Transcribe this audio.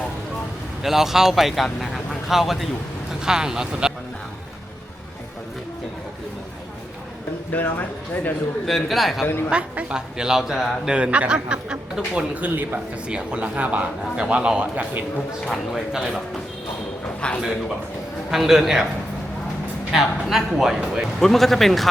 เดี๋ยวเราเข้าไปกันนะฮะทางเข้าก็จะอยู่ข้างๆเนาะสุดแล้ว เดินเอาไหมได้เดินดู เดินก็ได้ครับ เดินดีกว่า ไป ไปเดี๋ยวเราจะเดินกันนะครับ ทุกคนขึ้นลิฟต์อ่ะจะเสียคนละ 5 บาทนะ แต่ว่าเราอ่ะอยากเห็นทุกชั้นด้วยก็เลยแบบลองดูทางเดินดูแบบ ทางเดินแอบน่ากลัวอยู่เว้ยเฮ้ยมันก็จะเป็น